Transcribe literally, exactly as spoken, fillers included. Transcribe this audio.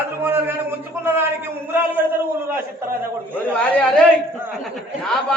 కొనరు కానీ ఉంచుకున్న దానికి ఉంగరాలు పెడతారు, ఊళ్ళు రాసిస్తారు. అదే కొడుకు. ఓరి వారి, అరే నా.